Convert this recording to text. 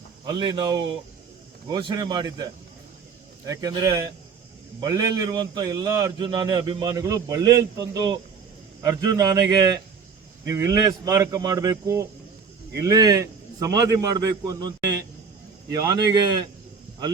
ಅಲ್ಲಿ ನಾವು ಘೋಷಣೆ ಮಾಡಿದ್ದೆ. ಯಾಕೆಂದ್ರೆ ಬಳ್ಳೆಯಲ್ಲಿರುವಂಥ ಎಲ್ಲ ಅರ್ಜುನ್ ಆನೆ ಅಭಿಮಾನಿಗಳು ಬಳ್ಳೆಯಲ್ಲಿ ತಂದು ಅರ್ಜುನ್ ಆನೆಗೆ ನೀವು ಇಲ್ಲೇ ಸ್ಮಾರಕ ಮಾಡಬೇಕು, ಇಲ್ಲೇ ಸಮಾಧಿ ಮಾಡಬೇಕು ಅನ್ನುವಂತೆ ಈ ಆನೆಗೆ.